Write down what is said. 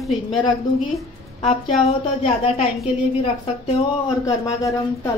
Fridge में रख दूंगी। आप चाहो तो ज़्यादा टाइम के लिए भी रख सकते हो और गर्मा गर्म तल।